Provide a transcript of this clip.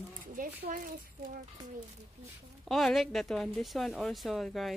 This one is for crazy people. Oh, I like that one. This one also, guys.